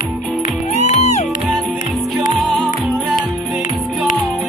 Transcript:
Let things come, let things go.